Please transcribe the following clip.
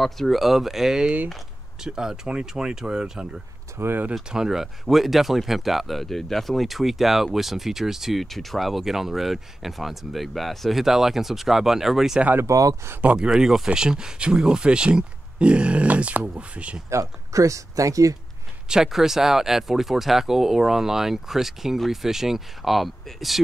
Walkthrough of a 2020 Toyota Tundra. Toyota Tundra. Definitely pimped out though, dude. Definitely tweaked out with some features to travel, get on the road, and find some big bass. So hit that like and subscribe button. Everybody say hi to Bog. Bog, you ready to go fishing? Should we go fishing? Yes, we'll go fishing. Oh, Chris, thank you. Check Chris out at 44 Tackle or online, Chris Kingree Fishing.